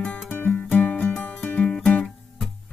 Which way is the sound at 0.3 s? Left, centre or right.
Left.